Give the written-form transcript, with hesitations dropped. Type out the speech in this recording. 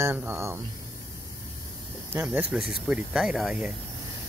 And damn, this place is pretty tight out here.